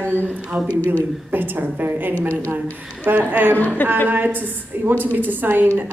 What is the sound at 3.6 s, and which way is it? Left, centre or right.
Speech, left.